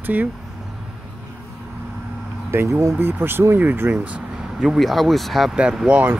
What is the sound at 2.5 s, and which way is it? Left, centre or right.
Speech, right.